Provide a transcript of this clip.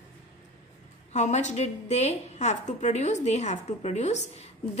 How much did they have to produce? They have to produce